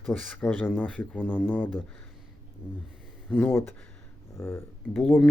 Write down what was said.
Хтось скаже, нафіг вона надо. Ну от, було.